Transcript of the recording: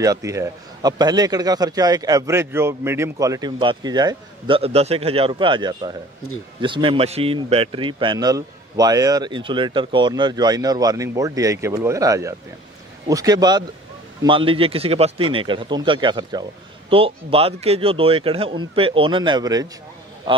जाती है। अब पहले एकड़ का खर्चा एक एवरेज जो मीडियम क्वालिटी में बात की जाए 10-1 हज़ार रुपये आ जाता है जी, जिसमें machine, battery, panel, wire, insulator, corner, joiner, warning board, DI cable वगैरह आ जाते हैं। उसके बाद मान लीजिए किसी के पास 3 एकड़ है तो उनका क्या खर्चा हुआ, तो बाद के जो 2 एकड़ है उन पे on an average.